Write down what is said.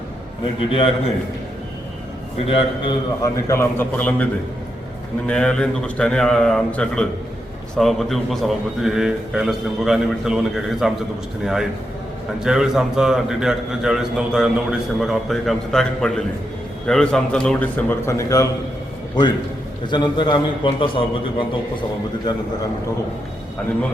आणि DDR हा निकाल आमचा प्रलंबित आहे आणि न्यायालयीन दृष्ट्याने आमच्याकडं सभापती, उपसभापती हे कैलास लिंबुरे आणि विठ्ठल वनकर हेच आमच्या दृष्टीने आहेत. आणि ज्यावेळेस आमचा DDR ज्यावेळेस 9 डिसेंबर, आता एक आमची तारीख पडलेली आहे, ज्यावेळेस आमचा 9 डिसेंबरचा निकाल होईल, त्याच्यानंतर आम्ही कोणता सभापती, कोणता उपसभापती त्यानंतर आम्ही ठरवू आणि मग.